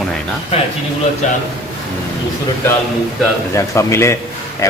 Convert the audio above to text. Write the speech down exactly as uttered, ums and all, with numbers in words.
মনে হয় না? হ্যাঁ, চিনিগুলোর চাল, মুসুরের ডাল, মুগ ডাল। যাক, সব মিলে।